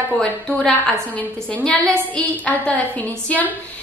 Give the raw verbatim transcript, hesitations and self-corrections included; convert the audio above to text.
Cobertura, acción antiseñales y alta definición.